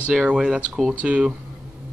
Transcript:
Airway, that's cool too.